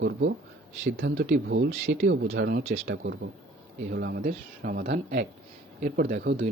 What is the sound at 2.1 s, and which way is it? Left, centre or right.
Speech, right.